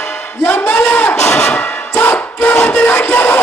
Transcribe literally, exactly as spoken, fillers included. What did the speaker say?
M L A Chakravarthy.